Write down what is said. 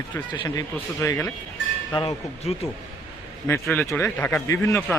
Metro স্টেশনটি প্রস্তুত হয়ে গেলে তারাও খুব দ্রুত মেট্রো রেলে চড়ে ঢাকার বিভিন্ন প্রান্ত।